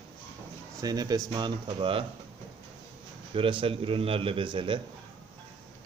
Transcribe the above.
Zeynep Esma'nın tabağı. Yöresel ürünlerle bezeli.